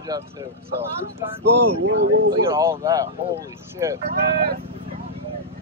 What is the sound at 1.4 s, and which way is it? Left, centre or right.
Speech, right.